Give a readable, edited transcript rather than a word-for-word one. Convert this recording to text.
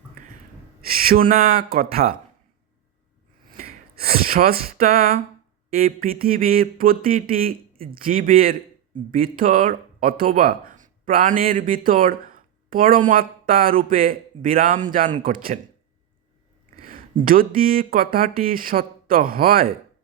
শোনা কথা, স্রষ্টা এই পৃথিবীর প্রতিটি জীবের ভিতর অথবা প্রাণের ভিতর পরমাত্মা রূপে বিরামজান করছেন। যদি কথাটি সত্য হয়।